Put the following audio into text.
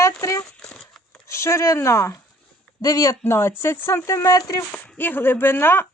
ширина 19 см і глибина.